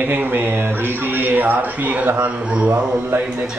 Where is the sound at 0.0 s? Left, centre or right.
Right.